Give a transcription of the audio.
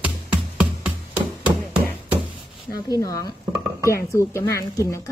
นี่จ้ะ เนาะพี่น้อง แกงสุกจะมากินนำ